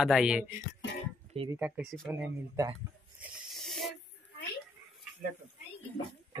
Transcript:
आइए, फ्री का किसी को नहीं मिलता है।